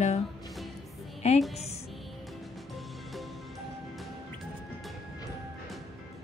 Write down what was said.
L, X.